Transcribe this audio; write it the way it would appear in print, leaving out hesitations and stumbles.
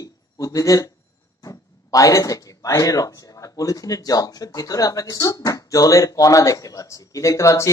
উদ্ভিদের বাইরে থেকে, বাইরের অংশে মানে পলিথিনের যে অংশ, ভিতরে আমরা কিছু জলের কণা দেখতে পাচ্ছি। কি দেখতে পাচ্ছি?